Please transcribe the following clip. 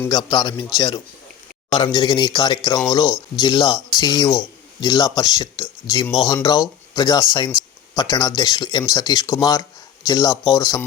ప్రారంభించారు. వారం జరిగిన ఈ కార్యక్రమంలో జిల్లా CEO జిల్లా పరిషత్ జి మోహన్ రావు, ప్రజా సైన్స్ పట్టణాధ్యక్షులు ఎం సతీష్ కుమార్, జిల్లా పౌర.